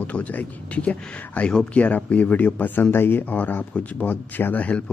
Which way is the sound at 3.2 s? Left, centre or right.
Left.